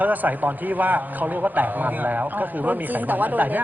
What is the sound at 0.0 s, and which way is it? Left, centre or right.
A man's voice, right.